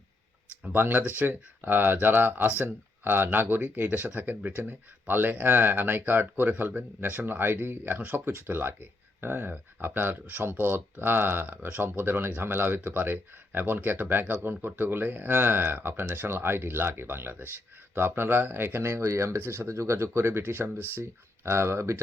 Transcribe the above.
বাংলাদেশে যারা আছেন নাগরিক, এই দেশে থাকেন ব্রিটেনে, পারলে এনআই কার্ড করে ফেলবেন। ন্যাশনাল আইডি এখন সব কিছুতে লাগে। হ্যাঁ, আপনার সম্পদের অনেক ঝামেলা হইতে পারে, এমনকি একটা ব্যাংক অ্যাকাউন্ট করতে গেলে হ্যাঁ আপনার ন্যাশনাল আইডি লাগে বাংলাদেশে। তো আপনারা এখানে ওই এমবাসির সাথে যোগাযোগ করে, ব্রিটিশ এমবাসি।